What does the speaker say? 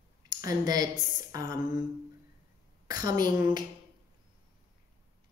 And that's coming.